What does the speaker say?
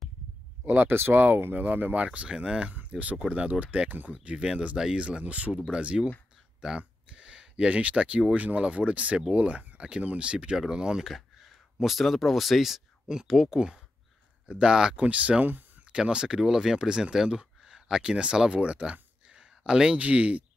Olá pessoal, meu nome é Marcos Renan, eu sou coordenador técnico de vendas da Isla no sul do Brasil, tá? E a gente está aqui hoje numa lavoura de cebola, aqui no município de Agronômica, mostrando para vocês um pouco da condição que a nossa crioula vem apresentando aqui nessa lavoura, tá? Além de